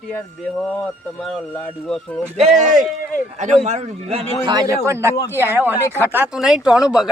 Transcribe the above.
યાર બેહો, તમારો લાડવો થોડો. આજે મારું વિવાહ નહીં થવા દે, કોઈ નક્કી આયો અને ખટાતું નહીં, ટોણું બગાડ.